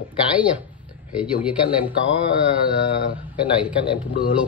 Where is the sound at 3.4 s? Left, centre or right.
Centre.